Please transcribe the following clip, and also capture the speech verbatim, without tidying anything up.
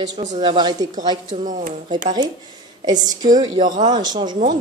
Sans avoir été correctement réparée. Est-ce qu'il y aura un changement?